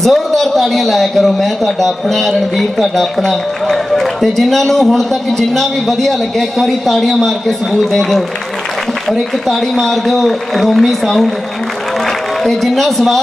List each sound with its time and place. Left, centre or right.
0.0 s a man's voice: centre
9.5 s a man's voice: centre
12.4 s a man's voice: centre